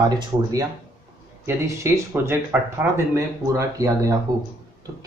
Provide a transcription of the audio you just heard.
कार्य छोड़ दिया। यदि शेष प्रोजेक्ट 18 दिन में पूरा किया गया हो तो।